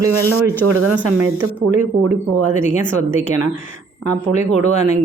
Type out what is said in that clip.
പുളിവെള്ളം ഒഴിച്ചു കൊടുക്കുന്ന സമയത്ത് പുളി കൂടി പോവാതിരിക്കാൻ ശ്രദ്ധിക്കണം. ആ പുളി കൂടുവാണെങ്കിൽ.